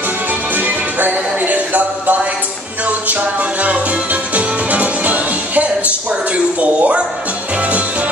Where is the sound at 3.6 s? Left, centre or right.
Right.